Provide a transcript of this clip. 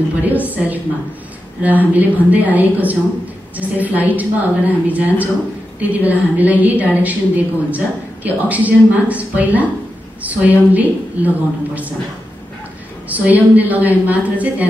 पर्यो सेल्फमा। र हामीले भन्दै आएको छौँ, जस्तै फ्लाइटमा अगर हामी जान्छौँ, त्यति बेला हामीलाई यही डाइरेक्सन दिएको हुन्छ कि अक्सिजन मास्क पहिला स्वयंले लगाउनुपर्छ। स्वयंले लगाए मात्र चाहिँ त्यहाँ।